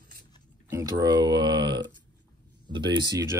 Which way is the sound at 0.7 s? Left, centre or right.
Centre.